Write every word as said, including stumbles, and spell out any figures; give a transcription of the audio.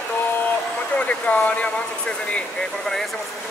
とまあ、今日の結果には満足せずに、えー、これから遠征も続き